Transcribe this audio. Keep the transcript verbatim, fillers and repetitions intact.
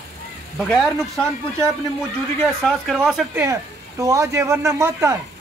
बगैर नुकसान पहुँचाए अपनी मौजूदगी का एहसास करवा सकते हैं तो आ जाए, वरना मत आए।